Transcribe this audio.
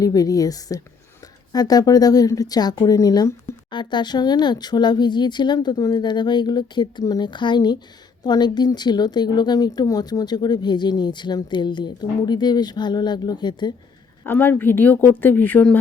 বেরিয়ে এসছে। আর তারপরে দেখো একটু চা করে নিলাম। আর তার সঙ্গে না ছোলা ভিজিয়েছিলাম, তো তোমাদের দাদাভাই এগুলো খেতে মানে খায়নি, তো অনেক দিন ছিল, তো এগুলোকে আমি একটু মচমচে করে ভেজে নিয়েছিলাম তেল দিয়ে। তো মুড়ি দিয়ে বেশ ভালো লাগলো খেতে। আমার ভিডিও করতে ভীষণ।